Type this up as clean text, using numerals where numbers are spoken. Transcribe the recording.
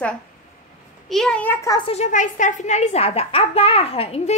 E aí, a calça já vai estar finalizada. A barra, em vez